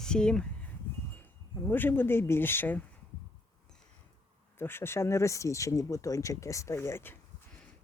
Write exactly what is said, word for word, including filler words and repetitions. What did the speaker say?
Сім. А може, буде й більше. То що ще не розсвічені бутончики стоять.